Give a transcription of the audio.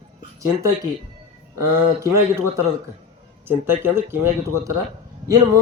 ಚಿಂತಕಿ ಕಿವ್ಯಾಗ ಇಟ್ಕೋತಾರ ಅದಕ್ಕೆ. ಚಿಂತಕಿ ಅಂದ್ರೆ ಕಿವ್ಯಾಗ ಇಟ್ಕೋತಾರ. ಇನ್ನು.